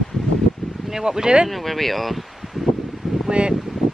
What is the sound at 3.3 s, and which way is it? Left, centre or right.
Speech, right.